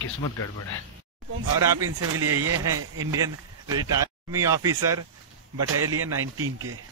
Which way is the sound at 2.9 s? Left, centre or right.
Centre.